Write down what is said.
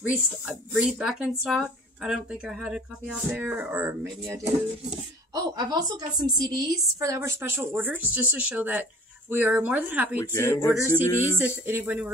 Re back in stock. I don't think I had a copy out there, or maybe I do. Oh, I've also got some CDs for that were special orders, just to show that we are more than happy to order CDs if anyone.